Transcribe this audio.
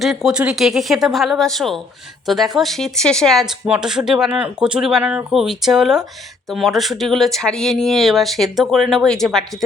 কচুরি কে কে খেতে ভালোবাসো? তো দেখো, শীত শেষে আজ মটরশুঁটি কচুরি বানানোর খুব ইচ্ছে হলো। তো মটরশুঁটিগুলো ছাড়িয়ে নিয়ে এবার সেদ্ধ করে নেবো। এই যে বাটিতে।